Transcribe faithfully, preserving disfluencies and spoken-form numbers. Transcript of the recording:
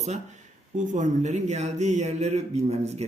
Bu formüllerin geldiği yerleri bilmemiz gerekiyor.